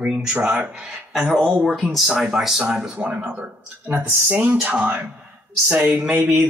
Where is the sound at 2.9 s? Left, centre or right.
Right.